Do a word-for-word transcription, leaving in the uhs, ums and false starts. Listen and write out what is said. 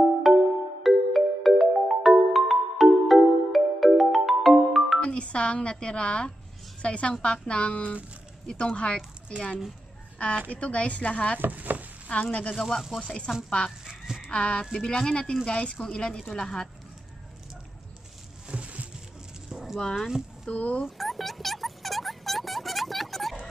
Isang natira sa isang pack ng itong heart. Ayan. At ito guys, lahat ang nagagawa ko sa isang pack. At bibilangin natin guys kung ilan ito lahat. one, two,